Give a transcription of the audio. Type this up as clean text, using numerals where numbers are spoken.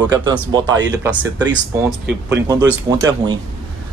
Eu quero botar ele para ser 3 pontos, porque por enquanto 2 pontos é ruim.